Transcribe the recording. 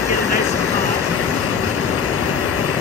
Get it nice and hot.